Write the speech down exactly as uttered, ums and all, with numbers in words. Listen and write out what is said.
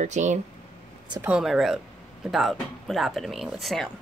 thirteen. It's a poem I wrote about what happened to me with Sam.